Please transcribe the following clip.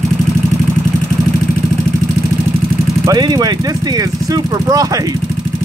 But anyway, this thing is super bright.